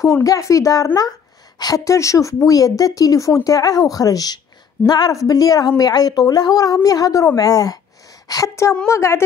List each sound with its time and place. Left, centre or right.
0.0 s a woman's voice: left
2.0 s a woman's voice: left